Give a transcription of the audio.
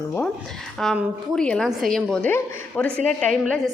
பண்ணுவோம். பூரியெல்லாம் செய்யும்போது ஒரு சில டைமில்.